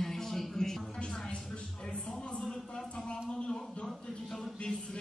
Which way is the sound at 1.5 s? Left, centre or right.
Centre.